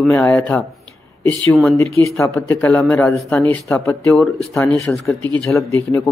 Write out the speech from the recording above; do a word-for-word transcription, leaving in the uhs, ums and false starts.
में आया था। इस शिव मंदिर की स्थापत्य कला में राजस्थानी स्थापत्य और स्थानीय संस्कृति की झलक देखने को।